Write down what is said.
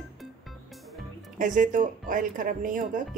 ऐसे तो ऑयल ख़राब नहीं होगा।